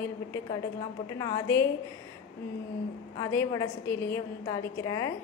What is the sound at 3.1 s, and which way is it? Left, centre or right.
A woman's voice, centre.